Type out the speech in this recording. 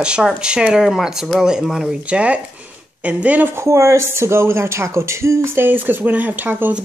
Sharp cheddar, mozzarella, and Monterey Jack. And then, of course, to go with our Taco Tuesdays, because we're going to have tacos.